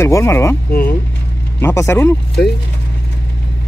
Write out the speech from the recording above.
El Walmart, ¿va? ¿Vas a pasar uno? Sí.